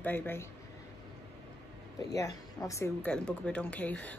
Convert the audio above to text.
Baby. But yeah, obviously we'll get the Bugaboo Donkey.